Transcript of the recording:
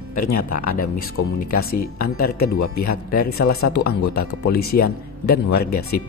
Ternyata ada miskomunikasi antar kedua pihak dari salah satu anggota kepolisian dan warga sipil.